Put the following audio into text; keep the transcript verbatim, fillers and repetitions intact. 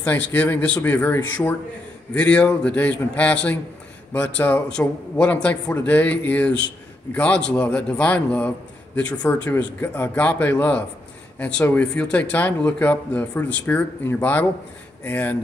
Thanksgiving. This will be a very short video. The day's been passing. But uh, so what I'm thankful for today is God's love, that divine love that's referred to as agape love. And so if you'll take time to look up the fruit of the Spirit in your Bible and